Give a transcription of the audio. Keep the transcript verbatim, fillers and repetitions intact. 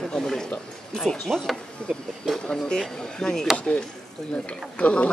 あ、戻った。嘘、マジ？あので、何？クリックして、なんか。